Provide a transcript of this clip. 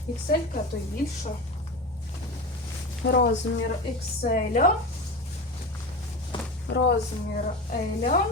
XL, а то й більше. Розмір XL. Розмір L.